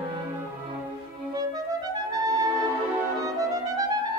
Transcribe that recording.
(no speech)